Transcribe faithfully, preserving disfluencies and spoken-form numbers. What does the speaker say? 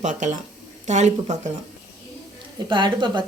பார்க்கலாம், தாளிப்பு பார்க்கலாம். இப்போ அடுப்பை பற்ற.